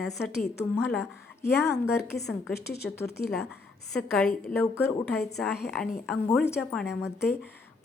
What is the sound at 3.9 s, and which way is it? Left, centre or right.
Speech, centre.